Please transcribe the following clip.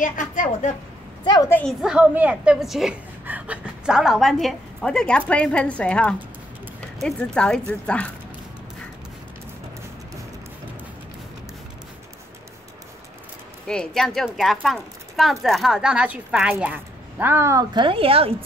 啊，在我的椅子后面，对不起，找老半天，我再给它喷一喷水哈，一直找，一直找。对，这样就给它放着哈，让它去发芽，然后可能也要一。